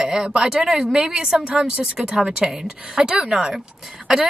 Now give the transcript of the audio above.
But I don't know, maybe it's sometimes just good to have a change. I don't know.